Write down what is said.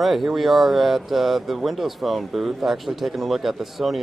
All right, here we are at the Windows Phone booth, actually taking a look at the Sony